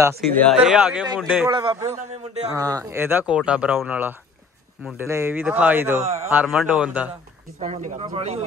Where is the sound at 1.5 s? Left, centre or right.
Centre.